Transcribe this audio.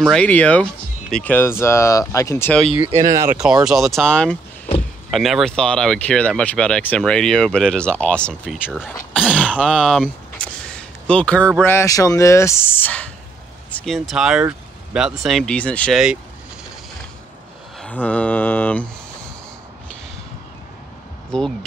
Radio, because I can tell you in and out of cars all the time. I never thought I would care that much about XM radio, but it is an awesome feature. Little curb rash on this. It's getting tired, about the same, decent shape. Little